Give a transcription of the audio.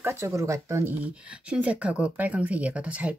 바깥쪽으로 갔던 이 흰색하고 빨강색 얘가 더 잘.